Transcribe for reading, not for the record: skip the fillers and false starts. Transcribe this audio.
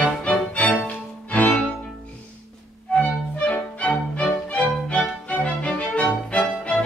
(no speech)